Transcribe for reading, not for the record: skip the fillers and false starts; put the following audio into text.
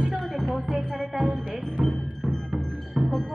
児童で構成された園です。ここ。